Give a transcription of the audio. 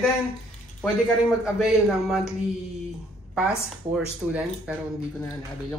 Then, pwede ka rin mag-avail ng monthly pass for students, pero hindi ko na na-avail.